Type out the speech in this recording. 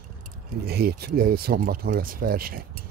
Szombaton lesz verseny.